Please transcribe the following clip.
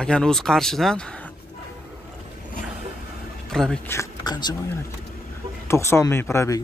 Akani o'zi Qarshidan. Пробег qancha bo'lgan ekan? 90 ming пробег.